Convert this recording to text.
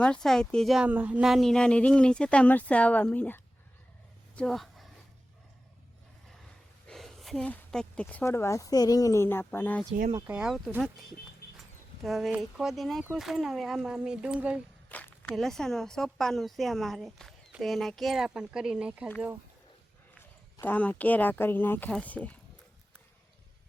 મરસાઈ હતી જો આમાં નાની નાની રીંગણી છે ત્યાં મરસા આવવા મીના. જો છે ટેક ટેક છોડવા છે રીંગણીના, પણ હજી એમાં કંઈ આવતું નથી. તો હવે એ ખોદી નાખ્યું છે ને હવે આમાં અમે ડુંગળી ને લસણ સોંપવાનું છે અમારે. તો એના કેરા પણ કરી નાખ્યા જો. તો આમાં કેરા કરી નાખ્યા છે.